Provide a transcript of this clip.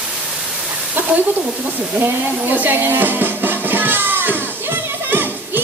まあ、こういうことも起きますよね。申し訳ない。では皆さん。